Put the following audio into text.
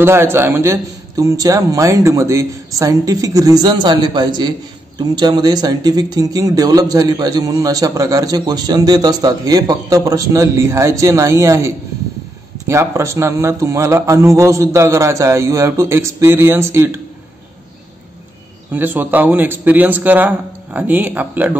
शोधायचा आहे. म्हणजे तुमच्या माइंडमध्ये सायंटिफिक रिझन्स आले पाहिजे, तुमच्यामध्ये scientific thinking develop झाली पाहिजे, म्हणून अशा प्रकारचे क्वेश्चन देत असतात. हे फक्त प्रश्न लिहायचे नाही आहे, या प्रश्नांना तुम्हाला अनुभव सुद्धा करायचा आहे. You have to experience it. म्हणजे स्वतःहून एक्सपिरियन्स करा आणि आपल्या.